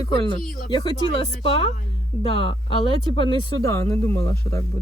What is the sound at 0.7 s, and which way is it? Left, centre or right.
Speech, centre.